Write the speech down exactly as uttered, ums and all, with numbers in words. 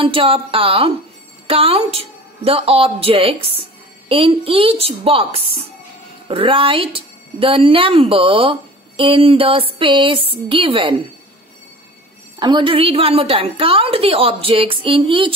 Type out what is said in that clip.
On top are count the objects in each box. Write the number in the space given. I'm going to read one more time. Count the objects in each